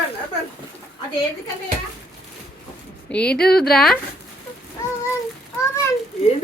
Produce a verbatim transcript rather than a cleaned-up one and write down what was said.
ఏంటి రుద్రా?